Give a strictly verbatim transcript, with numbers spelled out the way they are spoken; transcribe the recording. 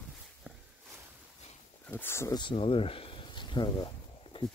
That's, that's another kind of a creepy.